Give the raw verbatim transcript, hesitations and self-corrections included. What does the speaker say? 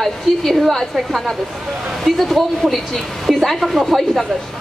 Viel, viel höher als bei Cannabis. Diese Drogenpolitik, die ist einfach nur heuchlerisch.